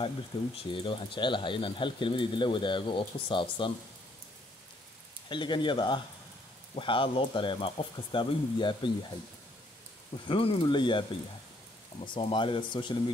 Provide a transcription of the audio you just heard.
Dhirta u jeeda, waxaan jecelahay inaan hal kelmad idinla wadaago oo ku saabsan xilligan iyada ah. Waxa aada loo dareemaa qof kastaaba inuu yaaban yahay, wuxuun inuu la yaaban yahay, ama Soomaalida social media.